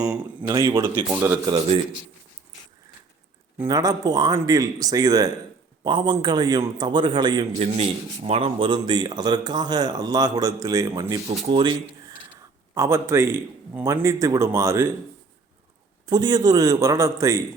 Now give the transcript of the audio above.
நினைவுபடுத்தி கொண்டிருக்கிறது. நடப்பு ஆண்டில் செய்த பாவங்களையும் தவறுகளையும் எண்ணி மனம் வருந்தி அதற்காக அல்லாஹ்விடத்திலே மன்னிப்பு கோரி அவற்றை மன்னித்து விடுமாறு புதியதொரு வருடத்தை.